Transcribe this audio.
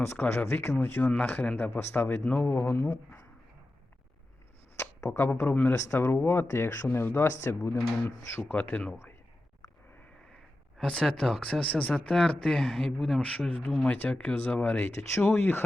Скаже, викинуть його нахрен та поставити нового. Ну, поки попробуємо реставрувати, якщо не вдасться, будемо шукати новий. А це так, це все затерти і будемо щось думати, як його заварити. Чого їх?